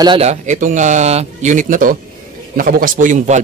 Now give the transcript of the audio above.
Alala, itong unit na to, nakabukas po yung valve.